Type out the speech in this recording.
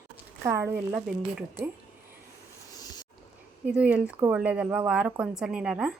ಕಾಳು ಎಲ್ಲ ಬೆಂದಿರುತ್ತೆ. ಇದು ಹೆಲ್ತ್ಗೂ ಒಳ್ಳೇದಲ್ವ, ವಾರಕ್ಕೊಂದ್ಸಲ ಏನಾರ.